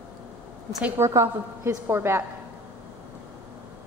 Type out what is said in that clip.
And take work off of his poor back.